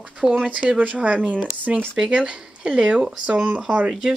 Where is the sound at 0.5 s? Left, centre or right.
Right.